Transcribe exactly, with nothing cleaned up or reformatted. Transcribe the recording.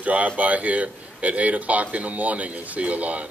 Drive by here at eight o'clock in the morning and see a line.